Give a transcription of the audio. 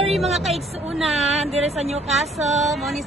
Mga kaigsuunan, dire sa Newcastle, mo ni.